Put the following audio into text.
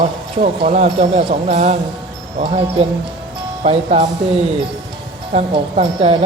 โชคขอลาภเจ้าแม่สองนาง ขอให้เป็น ไปตามที่ ตั้งอกตั้งใจ